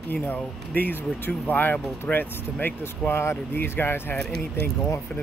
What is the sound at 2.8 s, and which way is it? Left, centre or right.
Speech, left.